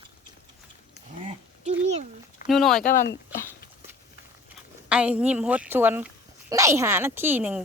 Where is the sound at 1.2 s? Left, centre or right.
Centre.